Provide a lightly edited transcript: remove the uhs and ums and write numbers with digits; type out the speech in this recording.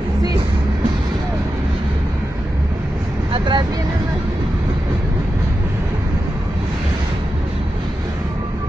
Sí. Atrás viene más.